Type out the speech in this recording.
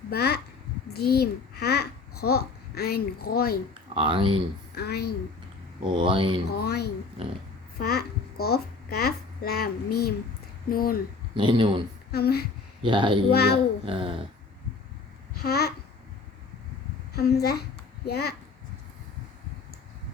บะ จิมฮะคอไอน์กอย Ain. ไอน์ Ghain. กอย ฟะกอฟกาฟลามมีมนูน ไหนนูน เอามา ยา วาว อ่า ฮะฮัมซะยะ